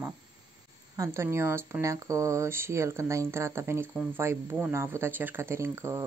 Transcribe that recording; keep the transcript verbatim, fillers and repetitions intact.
Antonio spunea că și el când a intrat a venit cu un vibe bun, a avut aceeași caterincă.